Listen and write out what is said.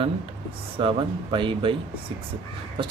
7 pi by 6. First.